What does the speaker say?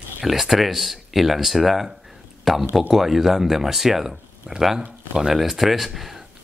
El estrés y la ansiedad tampoco ayudan demasiado, ¿verdad? Con el estrés